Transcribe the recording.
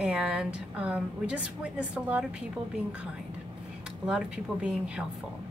And we just witnessed a lot of people being kind, a lot of people being helpful.